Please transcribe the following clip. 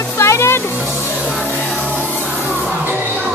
Excited?